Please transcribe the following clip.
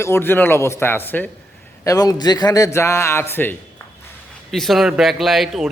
Original অবস্থায় আছে এবং যেখানে যা আছে, পিছনের ব্যাকলাইট।